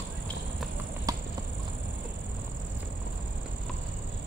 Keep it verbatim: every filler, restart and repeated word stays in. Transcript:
(no speech)